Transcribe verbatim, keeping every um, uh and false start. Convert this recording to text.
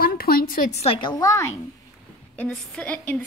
One point, so it's like a line. In the, in the